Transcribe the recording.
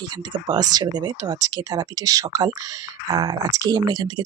এখান থেকে বাস ছেড়ে দেবে। তো আজকে তারাপীঠের সকাল, আর আজকেই আমরা এখান থেকে।